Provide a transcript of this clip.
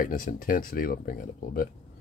Brightness intensity, let's bring that up a little bit.